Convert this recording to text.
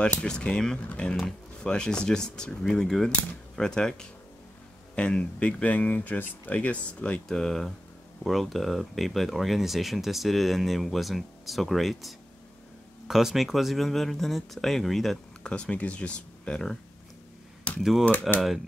Flash just came, and Flash is just really good for attack. And Big Bang just, I guess, like the World Beyblade organization tested it and it wasn't so great. Cosmic was even better than it. I agree that Cosmic is just better. Duo.